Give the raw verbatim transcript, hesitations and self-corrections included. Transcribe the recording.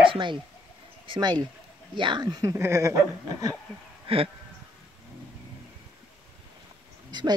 Smile. Smile. Yan. Smile.